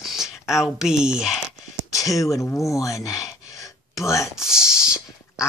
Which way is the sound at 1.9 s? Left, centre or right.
Left.